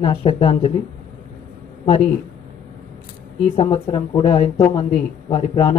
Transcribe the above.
నా శ్రద్ధాంజలి. మరి ఈ సంవత్సరం కూడా ఎంతోమంది వారి ప్రాణ